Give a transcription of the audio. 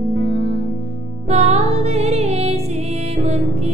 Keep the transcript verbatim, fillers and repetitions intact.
बावरे से मन की।